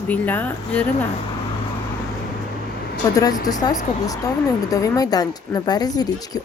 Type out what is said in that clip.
Біля джерела. По дорозі до Славська облаштований оглядовий майданчик на березі річки.